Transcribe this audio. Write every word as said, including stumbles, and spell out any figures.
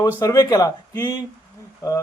सर्वे केला की.